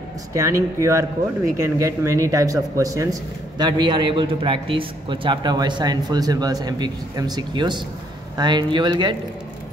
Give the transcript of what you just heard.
Scanning QR code, we can get many types of questions that we are able to practice chapter wise and full syllabus MCQs, and you will get.